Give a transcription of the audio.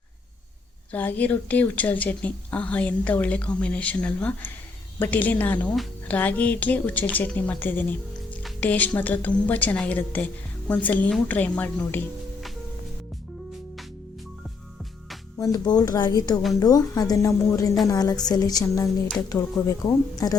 ರಾಗಿ ರೊಟ್ಟಿ, ಹುಚ್ಚೆಳ್ಳು ಚಟ್ನಿ, ಆಹಾ, ಎಂಥ ಒಳ್ಳೆ ಕಾಂಬಿನೇಷನ್ ಅಲ್ವಾ? ಬಟ್ ಇಲ್ಲಿ ನಾನು ರಾಗಿ ಇಡ್ಲಿ, ಹುಚ್ಚೆಳ್ಳು ಚಟ್ನಿ ಮಾಡ್ತಿದ್ದೀನಿ. ಟೇಸ್ಟ್ ಮಾತ್ರ ತುಂಬ ಚೆನ್ನಾಗಿರುತ್ತೆ. ಒಂದ್ಸಲ ನೀವು ಟ್ರೈ ಮಾಡಿ ನೋಡಿ. ಒಂದು ಬೌಲ್ ರಾಗಿ ತೊಗೊಂಡು ಅದನ್ನು 3ರಿಂದ 4 ಸಲ ಚೆನ್ನಾಗಿ ನೀಟಾಗಿ ತೊಳ್ಕೊಬೇಕು. ಅದರ.